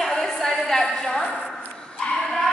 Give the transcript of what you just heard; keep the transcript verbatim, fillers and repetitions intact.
The other side of that jump.